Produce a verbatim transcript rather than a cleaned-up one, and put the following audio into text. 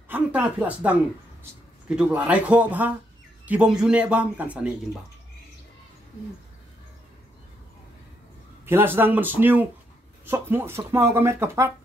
Hang ta phila sedang kitu bla rai kho ba ki bom june bam kan sane jing ba. Phila sedang men sniu sok mo sok mau kamet kapat.